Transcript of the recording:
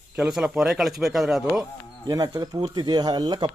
ಕೆಲವು ಸಲ ಪೊರೆ ಕಳಚಬೇಕಾದ್ರೆ ಅದು ಏನಾಗ್ತದೆ, ಪೂರ್ತಿ ದೇಹ ಎಲ್ಲ ಕಪ್ಪು.